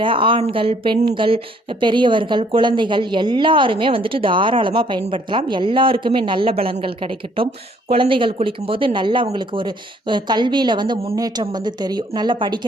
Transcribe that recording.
ஆண்கள், பெண்கள், பெரியவர்கள், குழந்தைகள் எல்லாருமே வந்துட்டு தாராளமாக பயன்படுத்தலாம். எல்லாருக்குமே நல்ல பலன்கள் கிடைக்கட்டும். குழந்தைகள் குளிக்கும்போது நல்லா அவங்களுக்கு ஒரு கல்வியில் வந்து முன்னேற்றம் வந்து தெரியும். நல்லா படிக்க.